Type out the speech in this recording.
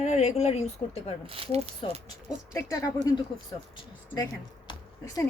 Regular use করতে পারবেন, খুব সফট, প্রত্যেকটা কাপড় কিন্তু খুব সফট। দেখেন, দেখছেন?